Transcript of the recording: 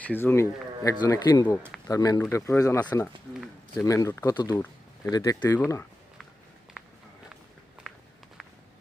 জমি একজনে কিনবো, তার মেন রোডের প্রয়োজন আছে না, যে মেন রোড কত দূর এটা দেখতে হইব না।